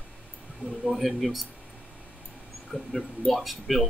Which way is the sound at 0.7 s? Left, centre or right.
Centre.